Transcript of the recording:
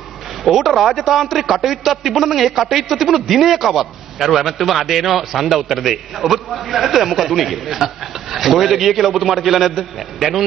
ඔහුට රාජතාන්ත්‍රික කටයුත්තක් තිබුණා නම් ඒ කටයුත්ත තිබුණු දිනය කවද්ද? ගරු ඇමතිතුමා අද එනවා සඳ උත්තර දෙයි. ඔබතුමා කියලා නැද්ද දැන් මොකක්ද උනේ කියලා? කොහෙද ගියේ කියලා ඔබතුමාට කියලා නැද්ද? දැනුම්.